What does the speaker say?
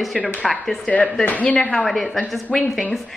Should have practiced it, but you know how it is. I just wing things.